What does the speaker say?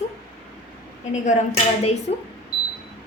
એને ગરમ થવા દઈશું.